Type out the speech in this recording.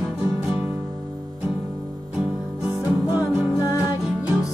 Someone like you.